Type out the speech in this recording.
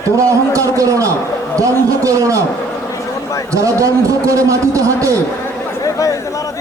তোমরা অহংকার করো না, দম্ভ করো না। যারা দম্ভ করে মাটিতে হাঁটে।